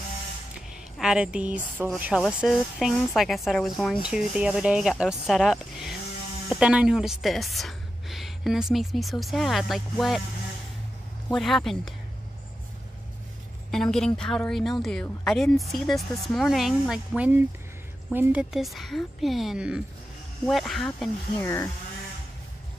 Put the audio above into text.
Added these little trellises things like I said I was going to the other day, got those set up. But then I noticed this, and this makes me so sad. Like, what happened? And I'm getting powdery mildew. I didn't see this this morning. Like, when did this happen? What happened here?